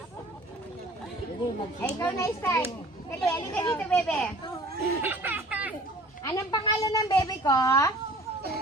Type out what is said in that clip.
Ay, ikaw na start. Dali, halika dito, bebe. Anong pangalan ng bebe ko?